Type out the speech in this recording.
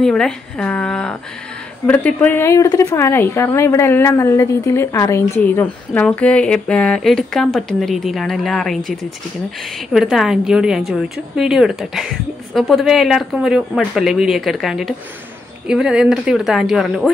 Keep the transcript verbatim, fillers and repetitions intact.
ഇവിടെ ഇവിടുത്തെ ഇപ്പോൾ ഞാൻ ഇവിടുത്തെ ഒരു ഫാനായി. കാരണം ഇവിടെ എല്ലാം നല്ല രീതിയിൽ അറേഞ്ച് ചെയ്തും നമുക്ക് എടുക്കാൻ പറ്റുന്ന രീതിയിലാണ് എല്ലാം അറേഞ്ച് ചെയ്ത് വെച്ചിരിക്കുന്നത്. ഇവിടുത്തെ ആൻറ്റിയോട് ഞാൻ ചോദിച്ചു വീഡിയോ എടുത്തട്ടെ. പൊതുവേ എല്ലാവർക്കും ഒരു മടുപ്പല്ലേ വീഡിയോ ഒക്കെ എടുക്കാൻ വേണ്ടിയിട്ട്. ഇവർ എന്നിട്ട് ഇവിടുത്തെ ആൻറ്റി പറഞ്ഞു.